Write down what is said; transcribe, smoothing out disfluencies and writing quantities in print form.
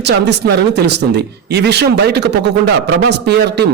అందిస్తున్నారని తెలుస్తుంది. ఈ విషయం బయటకు పొక్కకుండా ప్రభాస్ PR team.